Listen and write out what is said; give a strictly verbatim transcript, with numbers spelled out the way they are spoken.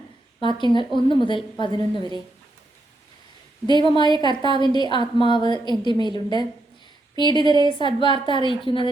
വാക്യങ്ങൾ ഒന്ന് മുതൽ പതിനൊന്ന് വരെ. ദൈവമായ കർത്താവിന്റെ ആത്മാവ് എന്റെ മേലുണ്ട്. പീഡിതരെ സദ്വാർത്ത അറിയിക്കുന്നതിന്.